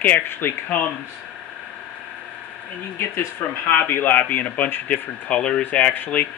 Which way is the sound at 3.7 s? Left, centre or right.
Left.